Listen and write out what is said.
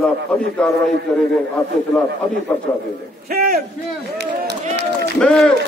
अभी कार्रवाई करेंगे, आपके खिलाफ अभी पर्चा देंगे। मैं।